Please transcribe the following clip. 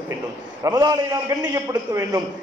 வேண்டும். ரமதானை நாம் கண்ணியப்படுத்த வேண்டும்.